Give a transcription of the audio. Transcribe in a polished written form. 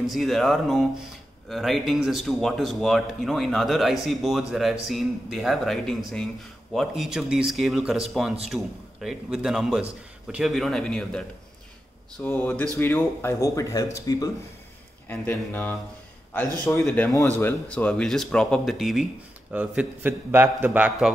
See, there are no writings as to what is what. You know, in other IC boards that I've seen, they have writing saying what each of these cable corresponds to, right, with the numbers. But here we don't have any of that. So this video, I hope it helps people. And then I'll just show you the demo as well. So I will just prop up the TV, fit back the back cover.